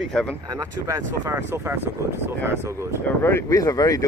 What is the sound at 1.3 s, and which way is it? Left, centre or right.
Speech, right.